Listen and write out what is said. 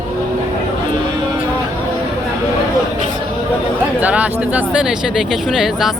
যারা আসতে চাচ্ছেন এসে দেখে শুনে যা।